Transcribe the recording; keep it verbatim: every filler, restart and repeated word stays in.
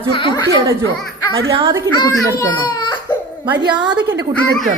ജോ, കുട്ടി എവിടെ ജോ? മര്യാദക്ക് എന്റെ കുട്ടീനെ എടുത്തന്നോ? മര്യാദക്ക് എന്റെ കുട്ടീനെ എടുത്തന്നോ?